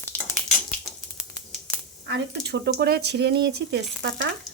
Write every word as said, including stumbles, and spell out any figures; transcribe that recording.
আর একটু ছোট করে ছিঁড়ে নিয়েছি তেজপাতা।